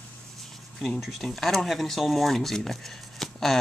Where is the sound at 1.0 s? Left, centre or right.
Centre.